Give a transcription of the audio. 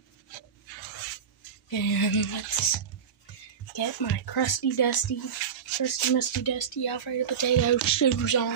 And let's get my crusty, dusty, crusty, musty, dusty Alfredo potato shoes on.